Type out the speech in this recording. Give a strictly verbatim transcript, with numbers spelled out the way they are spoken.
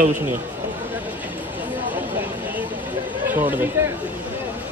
कुछ नहीं है, छोड़ दे।